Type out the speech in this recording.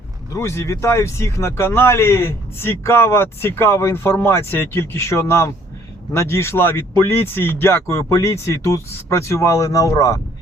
Друзі, вітаю всіх на каналі. Цікава, цікава інформація тільки що нам надійшла від поліції. Дякую поліції. Тут спрацювали на ура.